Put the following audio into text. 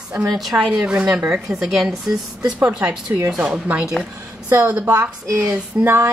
I'm going to try to remember, because again, this prototype's 2 years old, mind you. So the box is 9.